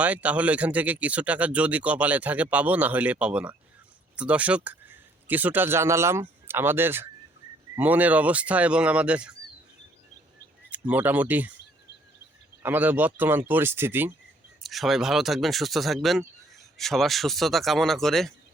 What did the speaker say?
তাহলে এখান থেকে কিছু টাকা যদি কপালে থাকে পাবো, না হলে পাবো না। তো দর্শক, কিছুটা জানালাম আমাদের মনের অবস্থা এবং আমাদের মোটামুটি আমাদের বর্তমান পরিস্থিতি। সবাই ভালো থাকবেন, সুস্থ থাকবেন, সবার সুস্থতা কামনা করে।